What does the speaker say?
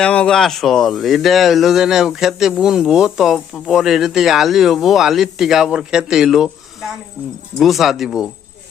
আমাকে আসল এটা হইলো যে খেতে বুনবো, তো পরে এটা থেকে আলি হবো, আলির থেকে আবার খেতে হইলো গুছা দিব।